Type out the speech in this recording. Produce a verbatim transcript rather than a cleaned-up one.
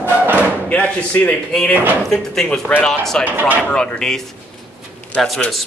You can actually see they painted, I think the thing was red oxide primer underneath. That's where the